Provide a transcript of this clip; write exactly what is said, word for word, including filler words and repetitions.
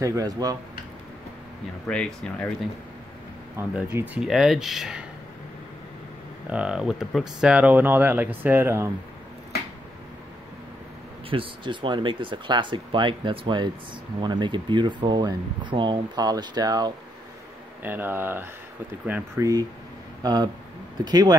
Ultegra as well. You know, brakes, you know, everything on the G T Edge, uh, with the Brooks saddle and all that. Like I said, um, just just wanted to make this a classic bike. That's why it's, I want to make it beautiful and chrome polished out, and uh, with the Grand Prix. Uh, the cable.